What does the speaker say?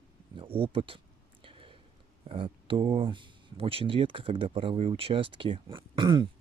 опыт, то очень редко, когда паровые участки.